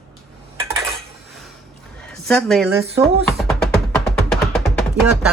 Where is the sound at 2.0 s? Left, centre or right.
Centre.